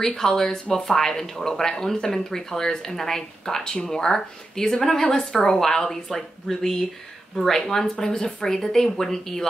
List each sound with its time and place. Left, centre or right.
0.0 s speech: centre
5.0 s a woman's voice: left
5.4 s speech: centre